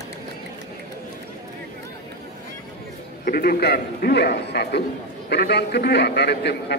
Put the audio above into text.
Kedudukan 2-1. Penendang kedua dari tim.